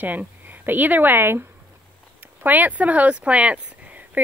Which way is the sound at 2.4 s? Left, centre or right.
Right.